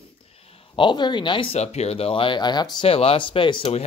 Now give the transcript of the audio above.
All very nice up here, though. I have to say, a lot of space. So we